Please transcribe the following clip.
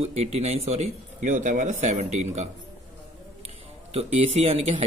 89 sorry, ये होता है हमारा 17 का। तो AC यानी कि।